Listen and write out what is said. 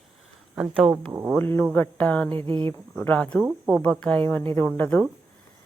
అంత ఒళ్ళు గట్ట అనేది రాదు, ఊబకాయం అనేది ఉండదు.